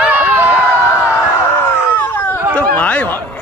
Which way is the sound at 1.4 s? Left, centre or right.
Left.